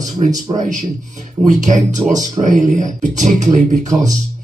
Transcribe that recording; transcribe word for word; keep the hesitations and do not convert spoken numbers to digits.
For inspiration. And we came to Australia particularly because